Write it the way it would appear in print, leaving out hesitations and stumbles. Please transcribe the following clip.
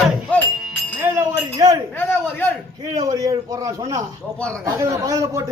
மேல ஒரு 7, மேலே ஒரு 7, கீழே ஒரு 7 போடுறான் சொன்னா போடுறாங்க. பக்கத்துல பக்கத்துல போட்டு.